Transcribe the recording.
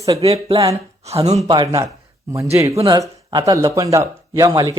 सगळे प्लॅन हाणून पाडणार. म्हणजे एकूणच आता लपंडाव या मालिकेत.